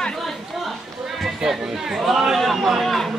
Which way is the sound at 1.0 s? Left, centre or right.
Centre.